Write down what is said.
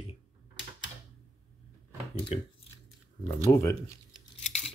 You can remove it.